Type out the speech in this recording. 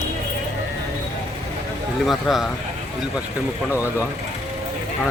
ಇಲ್ಲಿ ಮಾತ್ರ ಇಲ್ಲಿ ಫಸ್ಟ್ ಕೈ ಮುಕ್ಕೊಂಡು ಹೋಗೋದು.